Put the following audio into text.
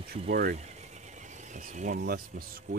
Don't you worry. That's one less mosquito.